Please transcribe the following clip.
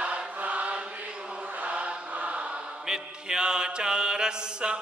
मिथ्याचारः स।